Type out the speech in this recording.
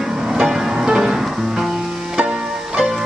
(no speech)